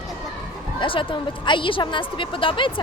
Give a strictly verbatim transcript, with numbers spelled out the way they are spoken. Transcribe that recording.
На жовтому. А їжа в нас тобі подобається?